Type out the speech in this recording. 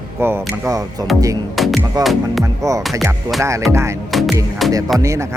ก็มันก็สมจริง มันก็ขยับตัวได้อะไรได้สมจริงนะครับ แต่ตอนนี้นะครับ